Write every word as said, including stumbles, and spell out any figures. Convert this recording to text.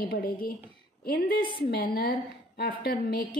पड़ेगी। In this manner after making.